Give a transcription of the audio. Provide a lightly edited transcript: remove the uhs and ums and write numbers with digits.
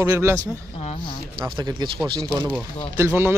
Berib bilasizmi? Ha. Avtokreditga chiqib olish imkoni bor. Bor. Telefon nomer.